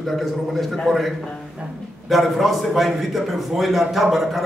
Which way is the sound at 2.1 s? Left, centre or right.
Centre.